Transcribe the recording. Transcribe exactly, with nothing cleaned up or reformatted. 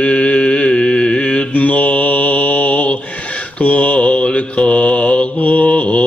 Только.